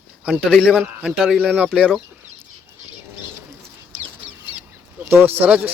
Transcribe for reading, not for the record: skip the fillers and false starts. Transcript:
Hunter 11, hunter 11ના પ્લેયરો. તો સરસ.